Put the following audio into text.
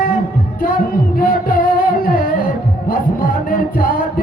চন্দ্র দোলে, আসমানের চাঁদ।